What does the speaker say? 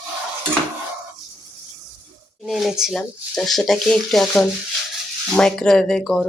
কিনে এনেছিলাম, তো সেটাকে একটু এখন মাইক্রোওয়েভে গরম।